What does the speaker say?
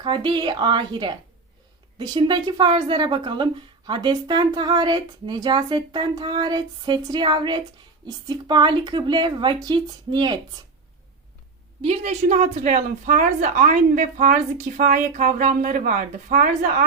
Kade-i ahire. Dışındaki farzlara bakalım. Hadesten taharet, necasetten taharet, setri avret, istikbali kıble, vakit, niyet. Bir de şunu hatırlayalım. Farz-ı ayn ve farz-ı kifaye kavramları vardı. Farz-ı